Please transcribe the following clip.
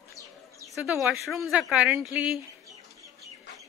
So the washrooms are currently